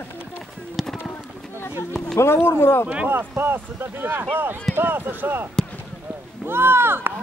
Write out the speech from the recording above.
Până la urmă, Radu! Pas, pas, David, pas, pas, așa!